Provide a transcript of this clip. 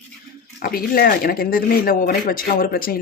அப்படி இல்லை, எனக்கு எந்த இதுவுமே இல்லை, ஓவர் நைட் வச்சுக்கலாம், ஒரு பிரச்சனை.